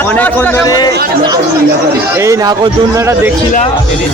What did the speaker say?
অনেকক্ষণ ধরে এই নাগরদোলনাটা দেখছিলাম।